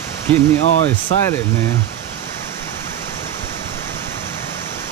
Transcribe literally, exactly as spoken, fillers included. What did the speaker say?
Get me all excited, man.